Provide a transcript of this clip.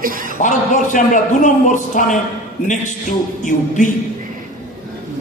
ভারতবর্ষে আমরা 2 নম্বর স্থানে, next to UP.